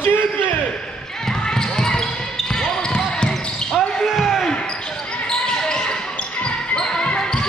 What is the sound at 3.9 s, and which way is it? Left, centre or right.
Basketball bounce, centre.